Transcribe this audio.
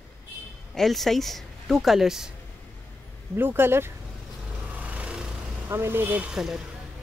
L size, two colours, blue colour, ಆಮೇಲೆ red colour.